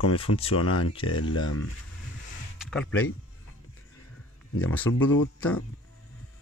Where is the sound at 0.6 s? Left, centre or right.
Left.